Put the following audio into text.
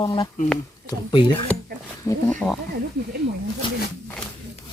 องนะ 2 ปีแล้ว นี่เพิ่งออก